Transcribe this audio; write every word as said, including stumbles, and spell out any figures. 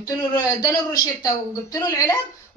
جبت له اداني الروشته وجبت له العلاج.